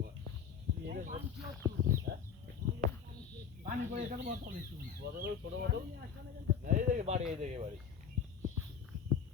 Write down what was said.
পানি করে এটাকে বোতল একটু। বোতল, ছোট বোতল না, এই দেখে বাড়ি, এই দেখে বাড়ি।